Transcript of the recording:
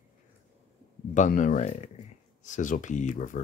Buneary, Sizzlipede Reverse.